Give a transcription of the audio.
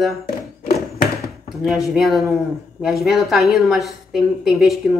Minhas vendas não. Minhas vendas tá indo, mas tem vez que não.